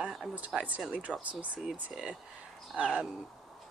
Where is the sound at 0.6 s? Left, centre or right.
Right.